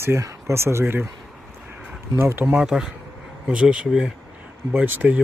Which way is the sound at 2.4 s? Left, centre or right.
Centre.